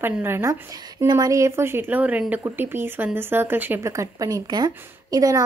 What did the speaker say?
பண்ணுறேன்னா, இந்த மாதிரி A4 ஷீட்டில் ஒரு 2 குட்டி பீஸ் வந்து சர்க்கிள் ஷேப்பில் கட் பண்ணியிருக்கேன். இதை நான்